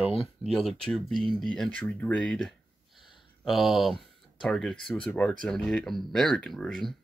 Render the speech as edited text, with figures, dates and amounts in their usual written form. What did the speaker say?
Own. The other two being the entry grade Target exclusive RX-78 American version.